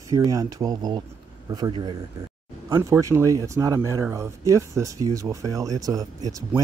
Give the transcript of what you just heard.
Furrion 12-volt refrigerator. Unfortunately, it's not a matter of if this fuse will fail, it's when.